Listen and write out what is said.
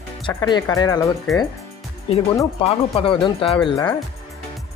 சர்க்கரையை கரையிற அளவுக்கு. இதுக்கு ஒன்றும் பாகு பதம் எதுவும் தேவையில்லை.